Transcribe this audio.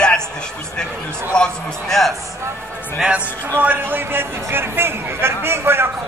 Spręsti šitus techninius klausimus, nes tu nori laimėti garbingai, garbingoje.